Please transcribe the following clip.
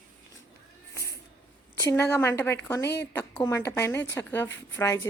చిన్నగా మంట పెట్టుకొని తక్కువ మంట పైన చక్కగా ఫ్రై.